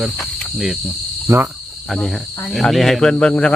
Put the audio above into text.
เลข เนาะอันนี้ฮะ อันนี้ให้เพื่อนเบิ่งซะ